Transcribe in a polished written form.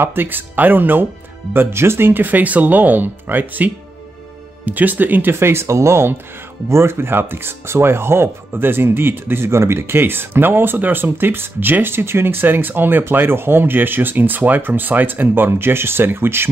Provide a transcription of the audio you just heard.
haptics? I don't know, but just the interface alone, right? See? Just the interface alone works with haptics. So I hope that indeed this is going to be the case. Now also there are some tips. Gesture tuning settings only apply to home gestures in swipe from sides and bottom gesture settings, which